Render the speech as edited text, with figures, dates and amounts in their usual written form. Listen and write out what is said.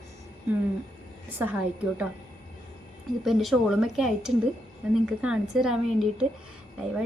സഹായിക്കും കേട്ടോ. ഇതിപ്പോൾ എന്റെ ഷോളുമൊക്കെ ആയിട്ടുണ്ട്. ഞാൻ നിങ്ങൾക്ക് കാണിച്ചു തരാൻ വേണ്ടിയിട്ട് ലൈവായിട്ട്.